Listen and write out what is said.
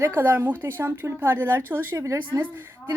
Kadar muhteşem tül perdeler çalışabilirsiniz.